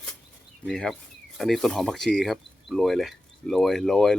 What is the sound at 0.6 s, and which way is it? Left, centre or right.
Speech, centre.